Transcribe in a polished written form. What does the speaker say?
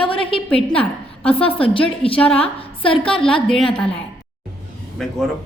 वरही पेटणार असा सज्जड इशारा सरकारला देण्यात आला आहे. मैं गौरव।